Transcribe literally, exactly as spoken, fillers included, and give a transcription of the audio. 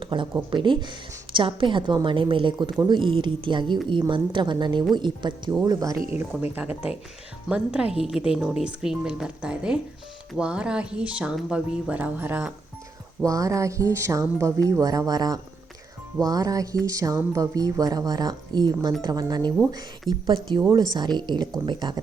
ಕೂತ್ಕೊಳ್ಳೋಕೆ ಹೋಗಬೇಡಿ. ಚಾಪೆ ಅಥವಾ ಮಣೆ ಮೇಲೆ ಕೂತ್ಕೊಂಡು ಈ ರೀತಿಯಾಗಿ ಈ ಮಂತ್ರವನ್ನು ನೀವು ಇಪ್ಪತ್ತೇಳು ಬಾರಿ ಹೇಳ್ಕೊಬೇಕಾಗತ್ತೆ. ಮಂತ್ರ ಹೀಗಿದೆ ನೋಡಿ, ಸ್ಕ್ರೀನ್ ಮೇಲೆ ಬರ್ತಾ ಇದೆ. ವಾರಾಹಿ ಶಾಂಭವಿ ವರವರ, ವಾರಾಹಿ ಶಾಂಭವಿ ವರವರ, ವಾರಾಹಿ ಶಾಂಭವಿ ವರವರ. ಈ ಮಂತ್ರವನ್ನು ನೀವು ಇಪ್ಪತ್ತೇಳು ಸಾರಿ ಹೇಳ್ಕೊಬೇಕಾಗತ್ತೆ.